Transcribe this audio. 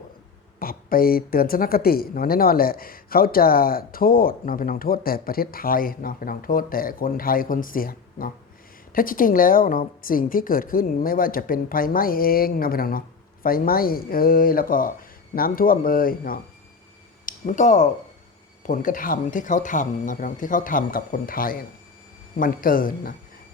ปรับไปเตือนทัศนคติเนาะ แน่นอนแหละ เขาจะโทษเนาะพี่น้อง โทษแต่ประเทศไทยเนาะพี่น้อง โทษแต่คนไทยคนสยามเนาะ แท้ที่จริงแล้วเนาะ สิ่งที่เกิดขึ้นไม่ว่าจะเป็นไฟไหม้เองเนาะพี่น้องเนาะ ไฟไหม้เอย แล้วก็น้ำท่วมเอยเนาะ มันก็ผลกระทำที่เขาทำนะพี่น้อง ที่เขาทำกับคนไทยนะ มันเกินนะ